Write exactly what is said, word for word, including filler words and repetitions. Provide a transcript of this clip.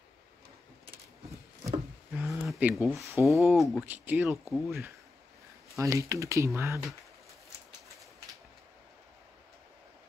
Ah, pegou fogo, que, que loucura. Olha aí, tudo queimado.